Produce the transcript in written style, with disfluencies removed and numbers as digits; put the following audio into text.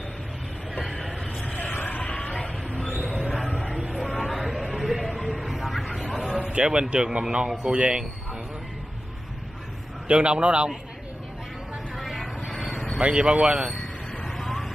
Kế bên trường mầm non Cô Giang. Trường đông nấu đông. Bạn gì ba quên rồi.